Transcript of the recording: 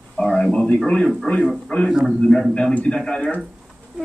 All right. Well, the earlier members of the American family, see that guy there?